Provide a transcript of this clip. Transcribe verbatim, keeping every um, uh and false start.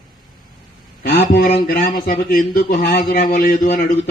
కాపవరం గ్రామ సభకి ఎందుకు హాజరవ్వలేదు అని అడుగుతా.